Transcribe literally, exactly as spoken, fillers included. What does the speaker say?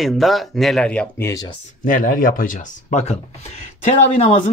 Ayında neler yapmayacağız? Neler yapacağız? Bakalım. Teravih namazını